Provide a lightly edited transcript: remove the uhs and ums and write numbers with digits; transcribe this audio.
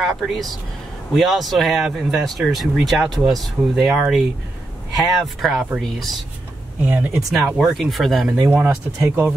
Properties. We also have investors who reach out to us who they already have properties and it's not working for them, and they want us to take over.